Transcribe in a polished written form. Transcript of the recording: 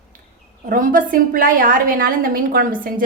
ரொம்ப சிம்பிளாக யார் வேணாலும் இந்த மீன் குழம்பு செஞ்சு.